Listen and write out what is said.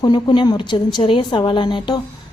കുനുകുനെ മുറിച്ചതും ചെറിയ സവാളാണ് കേട്ടോ.